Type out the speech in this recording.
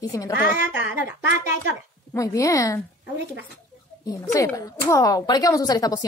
Y si mientras juego. Acá, pata de cabra. Muy bien. ¿Ahora qué pasa? Y no sé, wow, ¿para qué vamos a usar esta poción?